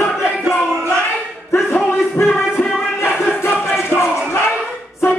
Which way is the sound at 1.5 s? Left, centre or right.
Left.